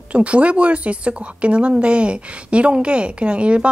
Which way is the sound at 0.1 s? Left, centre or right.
Right.